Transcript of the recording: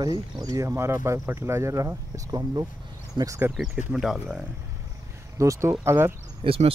रही और ये हमारा बायो फर्टिलाइज़र रहा, इसको हम लोग मिक्स करके खेत में डाल रहे हैं। दोस्तों अगर इसमें।